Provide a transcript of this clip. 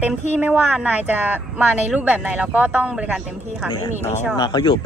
เต็มที่ไม่ว่านายจะมาในรูปแบบไหนเราก็ต้องบริการเต็มที่ค่ะ ไม่มีไม่ชอบ น้องเขาอยู่